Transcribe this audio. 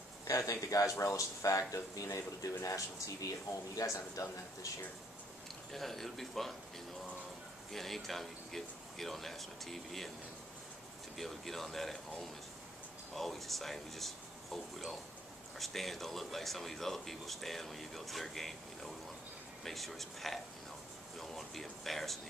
Yeah, I think the guys relish the fact of being able to do a national TV at home. You guys haven't done that this year. Yeah, it'll be fun. You know, again, anytime you can get on national TV and then to be able to get on that at home is always exciting. We just hope our stands don't look like some of these other people's stands when you go to their game. You know, we want to make sure it's packed. You know, we don't want to be embarrassing.